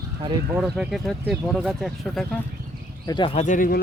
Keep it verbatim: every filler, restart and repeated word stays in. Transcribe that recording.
আর এই বড় প্যাকেট হচ্ছে, বড় গাছ একশো টাকা। এটা হাজারি গোলাপ।